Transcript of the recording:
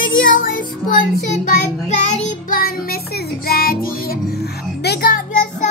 Video is sponsored by Betty Bun, Mrs. Betty. Big up yourself.